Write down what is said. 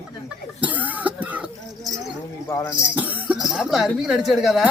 பூமி பாராணி. மாப்பிள்ள அருமைக்கு நடிச்சு எடுக்காதா?